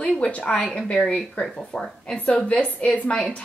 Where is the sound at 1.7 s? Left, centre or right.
Left.